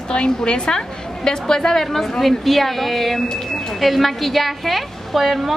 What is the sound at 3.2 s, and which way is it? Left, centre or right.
Speech, left.